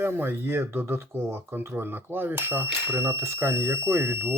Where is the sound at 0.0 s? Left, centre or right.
Right.